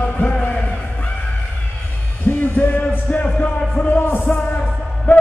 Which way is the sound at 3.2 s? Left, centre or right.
Left.